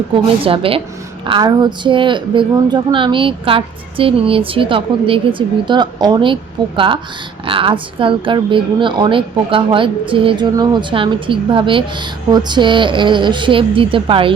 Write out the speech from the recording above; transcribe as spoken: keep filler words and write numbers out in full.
কমে যাবে। আর হচ্ছে বেগুন যখন আমি কাটতে নিয়েছি তখন দেখেছি ভিতরে অনেক পোকা। আজকালকার বেগুনে অনেক পোকা হয়, যে জন্য হচ্ছে আমি ঠিকভাবে হচ্ছে শেপ দিতে পারি।